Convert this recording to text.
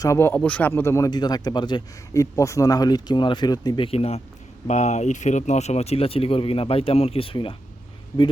অবশ্যই আপনাদের মনে দ্বিধা থাকতে পারে যে ইট পছন্দ না হলে ইট কি ওনারা ফেরত নিবে কি না, বা ইট ফেরত নেওয়ার সময় চিল্লাচিল্লি করবে কি না। ভাই তেমন কিছুই না।